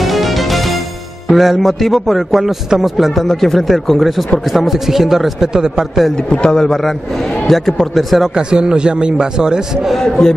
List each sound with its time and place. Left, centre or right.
0.0 s music: centre
1.3 s speech: centre
1.6 s speech: centre
3.3 s a man's voice: centre
6.4 s a man's voice: centre
8.4 s a man's voice: right
9.9 s a man's voice: centre